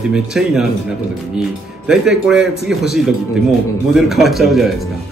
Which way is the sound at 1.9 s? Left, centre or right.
Centre.